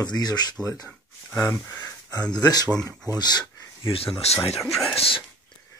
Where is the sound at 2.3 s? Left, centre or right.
Left.